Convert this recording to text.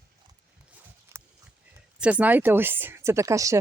Це, знаєте, ось це така ще.